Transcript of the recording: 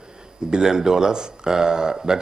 billion. That